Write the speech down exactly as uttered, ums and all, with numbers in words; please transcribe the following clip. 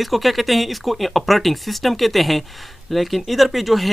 इसको क्या कहते हैं? इसको ऑपरेटिंग सिस्टम कहते हैं। लेकिन इधर पे जो है।